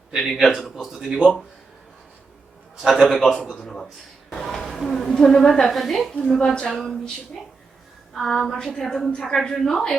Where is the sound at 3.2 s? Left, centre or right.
Centre.